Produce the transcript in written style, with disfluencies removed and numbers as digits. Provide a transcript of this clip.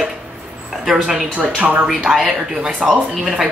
There was no need to like tone or re-dye it or do it myself. And even if I